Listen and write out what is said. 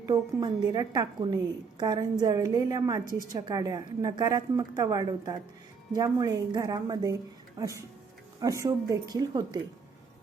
टोक मंदिरात टाकू नये, कारण जळलेल्या माचीसच्या काड्या नकारात्मकता वाढवतात, ज्यामुळे घरामध्ये अशुभ देखील होते.